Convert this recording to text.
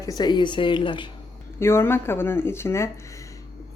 Herkese iyi seyirler. Yoğurma kabının içine